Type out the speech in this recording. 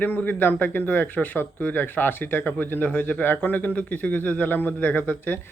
মুরগির দামটা কিন্তু 170 180 টাকা পর্যন্ত হয়ে যাবে। এখনও কিন্তু কিছু কিছু জেলার মধ্যে দেখা যাচ্ছে।